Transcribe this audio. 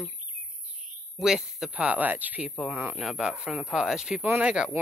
With the potlatch people. I don't know about from the potlatch people. And I got